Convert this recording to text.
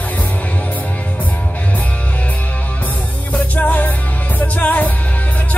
You better try, better try, better try.